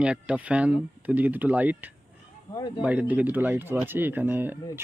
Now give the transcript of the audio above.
একটা ফ্যান, দুদিকে দুটো লাইট, বাইরের দিকে দুটো লাইট তো আছে। এখানে।